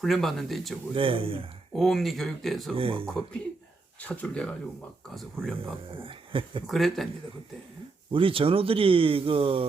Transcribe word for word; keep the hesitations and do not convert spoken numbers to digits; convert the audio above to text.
훈련 받는 데 있죠. 그 네, 예. 오엄리 교육대에서 막 예, 예. 커피 차출돼 가지고 막 가서 훈련 받고 그랬답니다 그때. 우리 전우들이 그.